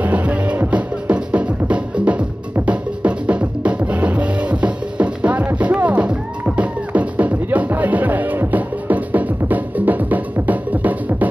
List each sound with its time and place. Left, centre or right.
0.0 s music: right